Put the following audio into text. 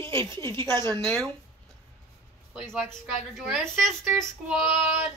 If you guys are new, please like, subscribe to join our sister squad.